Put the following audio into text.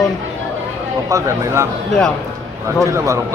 Rawn kal ve mai la. Nia. Rawn.